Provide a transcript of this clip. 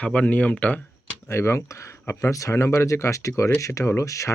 খাবার নিয়মটা। এবং আপনার 6 নম্বরে যে কাজটি করে সেটা হলো।